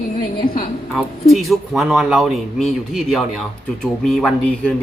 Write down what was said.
อะไรอย่างเงี้ยค่ะ เอาที่ซุกหัวนอนเรานี่มีอยู่ที่เดียวเนี่ยเอาจู่ๆมีวันดีคืน